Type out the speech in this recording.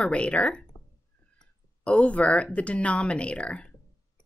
Numerator over the denominator.